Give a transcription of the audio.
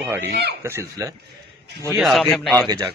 पहाड़ी का सिलसिला है। ये आगे आगे जाकर।